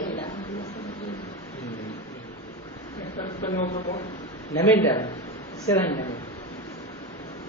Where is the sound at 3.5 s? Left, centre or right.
Centre.